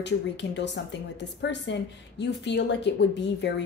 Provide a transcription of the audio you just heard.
To rekindle something with this person, you feel like it would be very